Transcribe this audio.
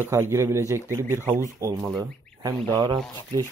Girebilecekleri bir havuz olmalı. Hem daha rahat.